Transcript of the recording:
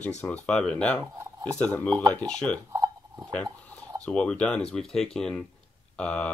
Some of those fibers. And now this doesn't move like it should. Okay, so what we've done is we've taken